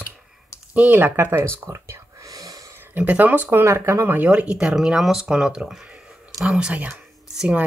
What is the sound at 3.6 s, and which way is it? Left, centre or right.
Speech, right.